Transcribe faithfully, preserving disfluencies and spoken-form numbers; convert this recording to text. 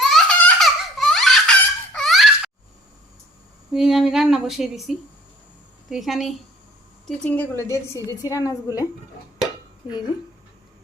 এই আমি রান্না বসিয়ে দিছি। তো এখানে চিচিঙ্গাগুলো দিয়ে দিছি, যে চিরানাচগুলো, এই যে।